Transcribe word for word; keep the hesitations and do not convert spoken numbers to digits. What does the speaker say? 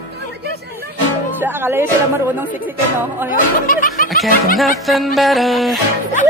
Siya, akala niya sila marunong siksikin, no? Ayun. I can't think nothing better.